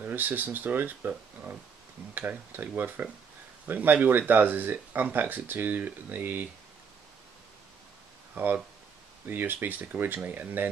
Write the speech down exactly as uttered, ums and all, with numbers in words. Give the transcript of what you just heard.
There is system storage, but uh, okay, take your word for it. I think maybe what it does is it unpacks it to the hard, the U S B stick originally, and then